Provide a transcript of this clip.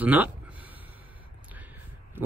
The nut.